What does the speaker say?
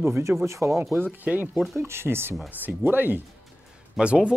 Do vídeo eu vou te falar uma coisa que é importantíssima, segura aí. Mas vamos